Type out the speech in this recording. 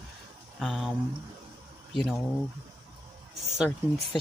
You know, certain